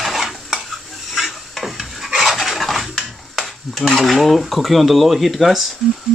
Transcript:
Cooking on the low heat, guys.